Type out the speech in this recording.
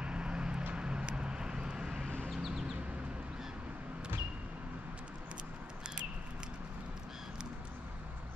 (no speech)